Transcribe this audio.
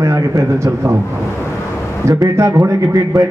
मैं आगे पैदल चलता हूँ। जब बेटा घोड़े की पीठ बैठ।